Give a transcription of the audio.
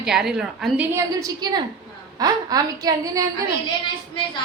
ಯಾರಿಲ್ಲ. ಅಂದಿನಿ ಅಂದಿಲ್ಲ ಚಿಕ್ಕಿನ. ಆ ಮಿಕ್ಕಿ ಅಂದಿನಿ ಅಂದಿಲ್ಲ.